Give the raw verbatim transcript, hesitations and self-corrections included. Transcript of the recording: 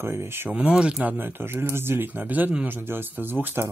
Вещи, умножить на одно и то же или разделить, но обязательно нужно делать это с двух сторон.